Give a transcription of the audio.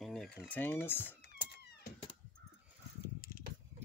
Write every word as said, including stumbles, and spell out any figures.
In their containers.